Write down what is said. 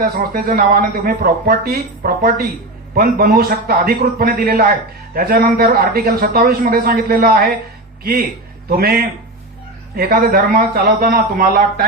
त्या संस्थेच्या नावाने तुम्ही प्रॉपर्टी पण बनवू शकता, अधिकृतपणे दिलेलं आहे. त्याच्यानंतर आर्टिकल 27 मध्ये सांगितलेलं आहे की तुम्ही एखादा धर्म चालवताना तुम्हाला टॅक्स.